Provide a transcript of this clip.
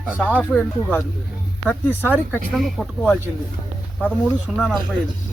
సాఫ్ ఎక్కువ కాదు, ప్రతిసారి ఖచ్చితంగా కొట్టుకోవాల్సింది. 13-045.